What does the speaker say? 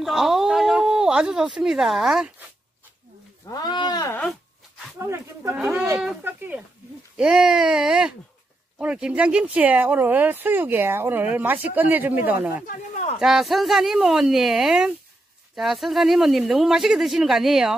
아우, 아주 좋습니다. 예. 오늘 김장김치에 오늘 수육에 오늘 맛이 끝내줍니다, 오늘. 자, 선산 이모님. 자, 선산 이모님 너무 맛있게 드시는 거 아니에요?